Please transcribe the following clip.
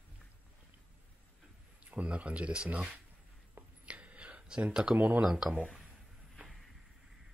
こんな感じですな。洗濯物なんかも。